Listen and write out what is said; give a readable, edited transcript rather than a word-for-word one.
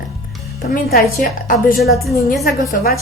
Pamiętajcie, aby żelatyny nie zagotować.